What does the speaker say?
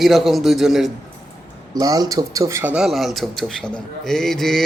এইরকম দুইজনের লাল ছোপ ছোপ সাদা, লাল ছোপ ছোপ সাদা। এই যে।